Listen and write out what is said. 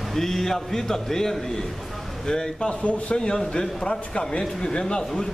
E a vida dele, e passou os 100 anos dele praticamente vivendo nas ruas de